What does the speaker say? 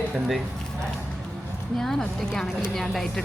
എന്ത്? ഞാൻ ഒറ്റയ്ക്കാണെങ്കിലും ഞാൻ ഡയറ്റ്.